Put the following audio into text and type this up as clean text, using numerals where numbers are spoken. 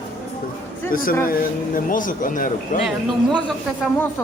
То це не мозок, а нерв, правильно? Не, ну мозок це само.